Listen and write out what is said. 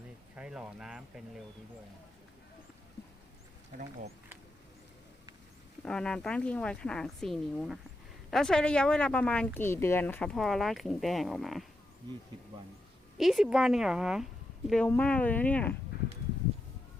นี่ใช้หล่อน้ำเป็นเร็วดีด้วย ไม่ต้องอบ รอน้ำตั้งทิ้งไว้ขนาด4 นิ้วนะคะ แล้วใช้ระยะเวลาประมาณกี่เดือนคะพ่อรากขิงแดงออกมา 20 วัน 20 วันเองเหรอคะ เร็วมากเลยนะเนี่ย